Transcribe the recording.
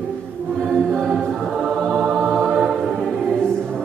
When the darkest